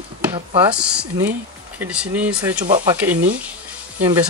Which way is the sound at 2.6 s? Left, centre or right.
Right.